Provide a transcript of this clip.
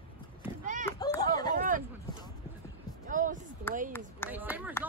Oh, run. Oh, this is glazed, bro. Hey, same result.